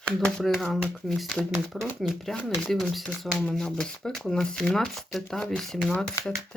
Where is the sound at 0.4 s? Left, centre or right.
Centre.